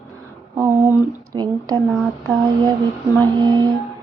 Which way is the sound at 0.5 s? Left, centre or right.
Centre.